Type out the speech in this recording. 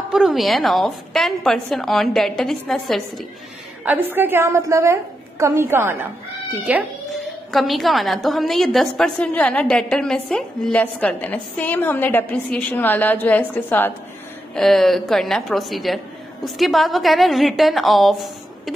Provision of 10% on debtor is necessary. अब इसका क्या मतलब है? कमी का आना, ठीक है, कमी का आना। तो हमने ये 10% जो है ना डेटर में से लेस कर देना। सेम हमने डेप्रिसिएशन वाला जो है इसके साथ करना है प्रोसीजर। उसके बाद वो कह रहे हैं रिटर्न ऑफ।